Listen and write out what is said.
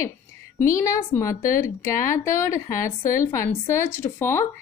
Meena's mother gathered herself and searched for